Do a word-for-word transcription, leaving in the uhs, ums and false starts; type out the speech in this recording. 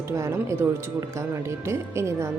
വേണം ഇത് ഒഴിച്ചു കൊടുക്കാൻ വേണ്ടിയിട്ട്. ഇനി.